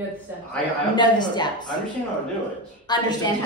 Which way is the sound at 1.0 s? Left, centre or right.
Centre.